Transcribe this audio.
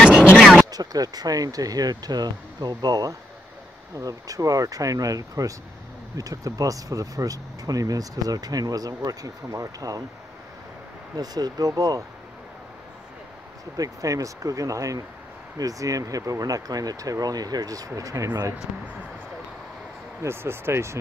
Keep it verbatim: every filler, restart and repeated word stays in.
Took a train to here to Bilbao. A two-hour train ride, of course. We took the bus for the first twenty minutes because our train wasn't working from our town. This is Bilbao. It's a big famous Guggenheim museum here, but we're not going there today. We're only here just for the train ride. This is the station.